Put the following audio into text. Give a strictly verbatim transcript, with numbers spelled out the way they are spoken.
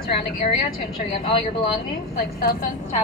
Surrounding area to ensure you have all your belongings, like cell phones, tablets.